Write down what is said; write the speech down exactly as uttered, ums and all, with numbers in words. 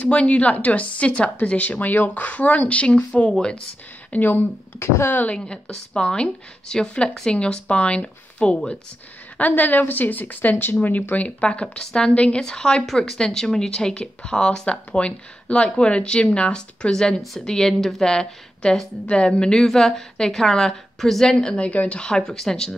When you like do a sit-up position where you're crunching forwards and you're curling at the spine, so you're flexing your spine forwards. And then obviously it's extension when you bring it back up to standing. It's hyperextension when you take it past that point, like when a gymnast presents at the end of their, their, their maneuver, they kinda present and they go into hyperextension.